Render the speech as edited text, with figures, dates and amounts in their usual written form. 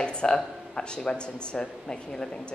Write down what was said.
Later actually went into making a living.